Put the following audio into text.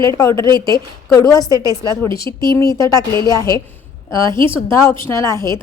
Powder येते, कडू असते टेस्टला थोडीशी, ती मी इथं टाकलेली आहे. ही सुद्धा ऑप्शनल आहे.